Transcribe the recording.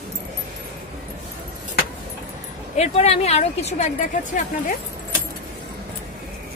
এরপরে আমি আরো কিছু ব্যাগ দেখাচ্ছি আপনাদের।